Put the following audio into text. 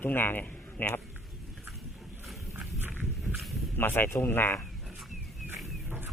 ทุ่งนาเนี่ยครับ มาใส่ทุ่งนา